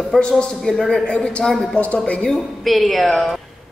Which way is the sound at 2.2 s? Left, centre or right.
Centre.